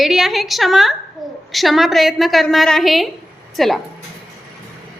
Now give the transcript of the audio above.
Ready आहे क्षमा? क्षमा प्रयत्न करणार आहे. चला.